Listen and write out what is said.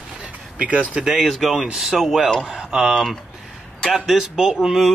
Because today is going so well. Got this bolt removed.